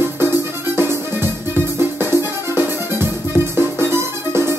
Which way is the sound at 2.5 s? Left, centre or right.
Right.